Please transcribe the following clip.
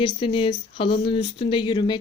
Halının üstünde yürümek.